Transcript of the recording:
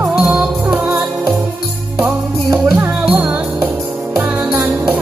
พัน ของผิวลาวัน ตานั้น